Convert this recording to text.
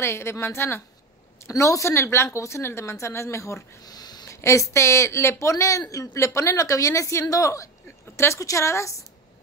De manzana. No usen el blanco, usen el de manzana, es mejor. Le ponen lo que viene siendo 3 cucharadas.